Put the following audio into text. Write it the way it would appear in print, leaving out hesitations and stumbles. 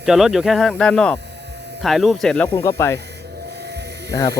จอดรถอยู่แค่ข้างด้านนอก ถ่ายรูปเสร็จแล้วคุณก็ไป นะครับผม